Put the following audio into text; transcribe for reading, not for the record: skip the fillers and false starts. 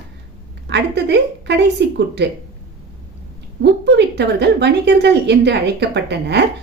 அடுத்தது கடைசி கூற்று. உப்பு விற்றவர்கள் வணிகர்கள் என்று அழைக்கப்பட்டனர்.